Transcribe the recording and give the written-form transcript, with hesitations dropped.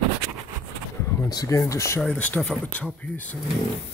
Once again, just show you the stuff up the top here. So.